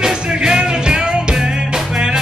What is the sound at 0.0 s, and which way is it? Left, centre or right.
Music, centre.